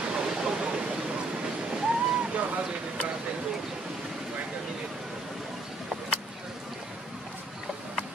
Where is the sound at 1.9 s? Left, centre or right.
Right.